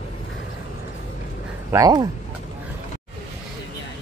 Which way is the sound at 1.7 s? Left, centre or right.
Centre.